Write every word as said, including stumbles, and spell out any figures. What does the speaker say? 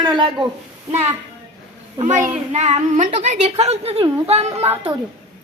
લાગો. ના, અમારી ના, મને તો કઈ દેખાડું જ નથી. હું તો આમ આવતો રહ્યો.